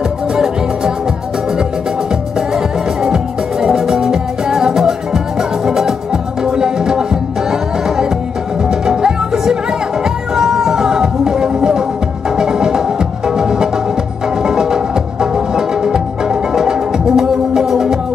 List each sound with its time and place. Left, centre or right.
2.5 s music: centre
8.6 s music: centre